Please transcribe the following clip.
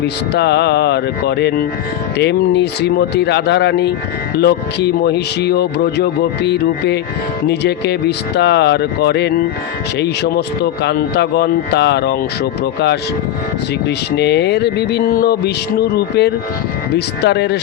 বিস্তার করেন, তেমনি শ্রীমতী রাধারানী লক্ষ্মী মহিষী ও ব্রজগোপী রূপে নিজেকে বিস্তার করেন। সেই সমস্ত কান্তাগণ তার অংশ প্রকাশ। শ্রীকৃষ্ণের বিভিন্ন বিষ্ণু রূপের বিস্তারের।